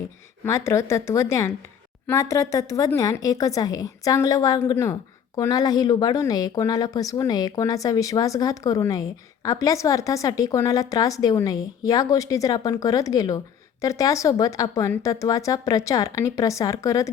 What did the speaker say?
मात्र तत्त्वज्ञान एकच आहे. चांगलं वागणं, कोणालाही लुबाडू नये, कोणाला फसवू नये, कोणाचा विश्वासघात करू नये, आपल्या स्वार्थासाठी कोणाला त्रास देऊ नये. या गोष्टी जर आपण करत गेलो तर त्यासोबत आपण तत्वाचा प्रचार आणि प्रसार करत.